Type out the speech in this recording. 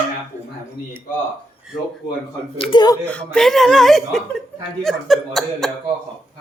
นามปู่มหามุนีก็รบกวน confirm ออเดอร์เข้ามา เป็นอะไร เนาะท่านที่ confirm ออเดอร์แล้วก็ขอบ